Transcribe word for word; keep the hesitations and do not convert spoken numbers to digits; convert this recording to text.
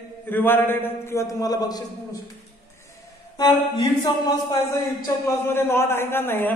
Rewarded आहेत किंवा तुम्हाला बक्षीस मिळू शकते. तर इफचा क्लॉज पाहायचा. इफच्या क्लॉज मध्ये नॉट आहे का? नाही आहे.